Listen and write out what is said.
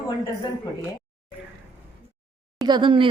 1 dozen ಕೊಡಿ. ಈಗ ಅದನ್ನು.